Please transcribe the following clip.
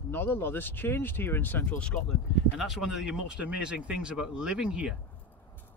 Not a lot has changed here in central Scotland, and that's one of the most amazing things about living here.